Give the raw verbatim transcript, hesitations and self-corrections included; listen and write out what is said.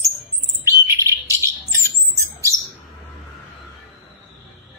(no speech)